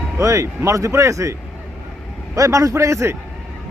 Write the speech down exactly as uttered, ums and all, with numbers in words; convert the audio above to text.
ওই মানুষ দিয়ে পড়ে গেছে, ওই মানুষ পড়ে গেছে।